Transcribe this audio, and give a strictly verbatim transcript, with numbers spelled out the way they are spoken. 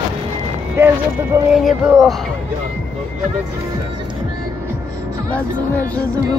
Wiem, że długo mnie nie było. Bardzo wiem, że długo.